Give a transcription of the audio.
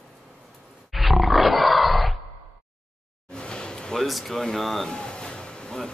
What is going on? What?